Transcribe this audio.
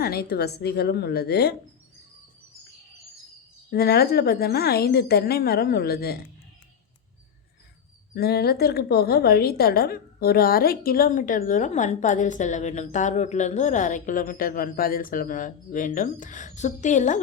அனைத்து வசதிகளும் உள்ளது. இந்த நிலத்தில் பார்த்தோன்னா 5 தென்னை மரம் உள்ளது. இந்த நிலத்திற்கு போக வழித்தடம் ஒரு அரை கிலோமீட்டர் தூரம் மண் பாதையில் செல்ல வேண்டும். தார் ரோட்டிலேருந்து ஒரு அரை கிலோமீட்டர் மண் பாதையில் செல்ல வேண்டும். சுற்றியெல்லாம்.